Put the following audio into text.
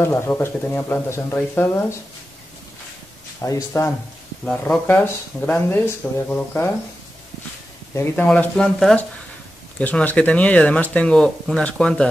Las rocas que tenían plantas enraizadas. Ahí están las rocas grandes que voy a colocar. Y aquí tengo las plantas, que son las que tenía, y además tengo unas cuantas.